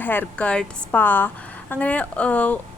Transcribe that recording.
Hair cut, spa, അങ്ങനെ.